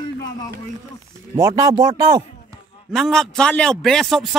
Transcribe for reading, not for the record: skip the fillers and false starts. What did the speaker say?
Bol tau, bol tau. Nang ngap cha leu best of.